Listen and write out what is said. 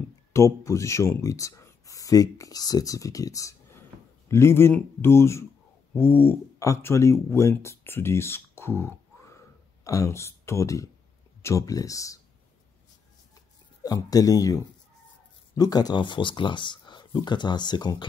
top position with fake certificates, leaving those who actually went to the school and study jobless. I'm telling you, look at our first class, look at our second class.